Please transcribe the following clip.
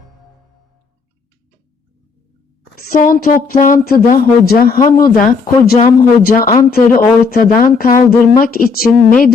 Son toplantıda Hoca Hamuda, Kocam Hoca Antar'ı ortadan kaldırmak için.